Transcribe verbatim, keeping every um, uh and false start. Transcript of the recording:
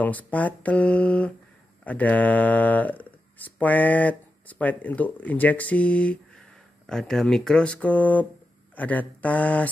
Spatel, ada spet, spet untuk injeksi, ada mikroskop, ada tas.